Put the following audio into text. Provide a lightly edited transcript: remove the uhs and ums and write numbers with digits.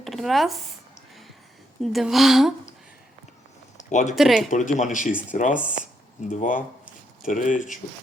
Раз, два. Три. Владик, Поки впереді, в мене шість. Раз, два, три, чотири.